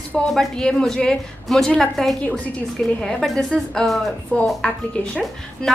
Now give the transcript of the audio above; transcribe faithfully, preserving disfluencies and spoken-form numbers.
For, but ये मुझे मुझे लगता है कि उसी चीज़ के लिए है, but this is for application.